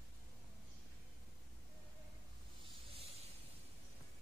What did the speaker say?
(no speech)